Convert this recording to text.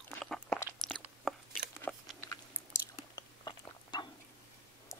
(no speech)